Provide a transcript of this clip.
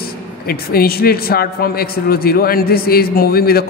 Initially it starts from x0 0, and this is moving with a